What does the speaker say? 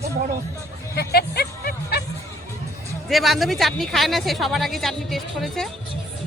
বড়। যে বান্ধবী চাটনি খায় না, সে সবার আগে চাটনি টেস্ট করেছে।